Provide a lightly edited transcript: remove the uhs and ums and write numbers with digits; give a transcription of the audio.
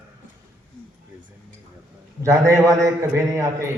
जाने वाले कभी नहीं आते.